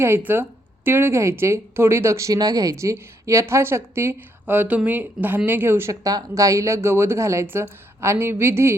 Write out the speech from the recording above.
घ्यायचं, तीळ घ्यायचे, थोडी दक्षिणा घ्यायची, यथाशक्ती तुम्ही धान्य घेऊ शकता. गाईला गवत घालायचं आणि विधी.